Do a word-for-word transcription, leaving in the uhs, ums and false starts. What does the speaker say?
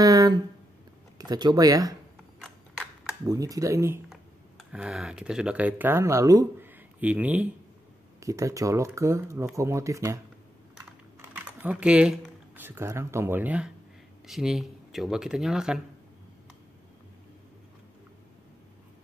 Kita coba ya. Bunyi tidak ini? Nah, kita sudah kaitkan, lalu ini kita colok ke lokomotifnya. Oke, sekarang tombolnya di sini. Coba kita nyalakan.